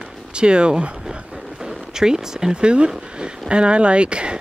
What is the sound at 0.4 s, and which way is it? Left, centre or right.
Speech, right.